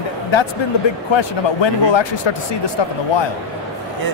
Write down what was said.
That's been the big question about when we'll actually start to see this stuff in the wild.